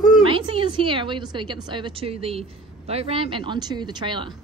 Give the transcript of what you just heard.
Main thing is here. We just got to get this over to the boat ramp and onto the trailer.